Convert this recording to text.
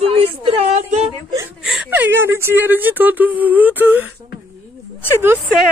Uma estrada. Pegaram o dinheiro de todo mundo. Gente do céu.